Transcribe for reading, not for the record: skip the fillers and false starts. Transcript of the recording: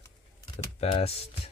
The best.